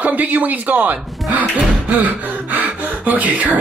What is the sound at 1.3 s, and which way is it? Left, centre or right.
Gasp, right.